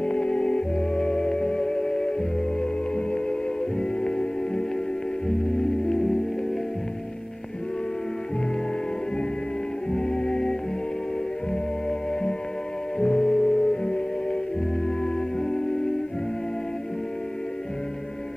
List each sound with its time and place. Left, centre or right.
0.0 s music: left
9.8 s music: centre
12.1 s music: left
15.4 s music: centre